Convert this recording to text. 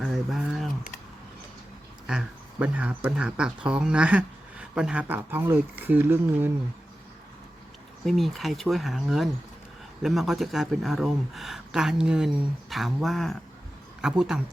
อะไรบ้าง อ่ะปัญหาปากท้องนะ ปัญหาปากท้องเลยคือเรื่องเงิน ไม่มีใครช่วยหาเงิน แล้วมันก็จะกลายเป็นอารมณ์ การเงินถามว่าเอาพูดตาม